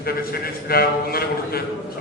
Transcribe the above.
ചില ഊന്നൽ കൊടുത്ത്.